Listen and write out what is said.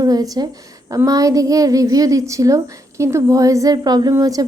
রয়েছে। মা এদিকে রিভিউ দিচ্ছিল, কিন্তু ভয়েসের প্রবলেম হয়েছে।